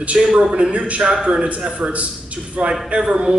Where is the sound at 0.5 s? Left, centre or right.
Right.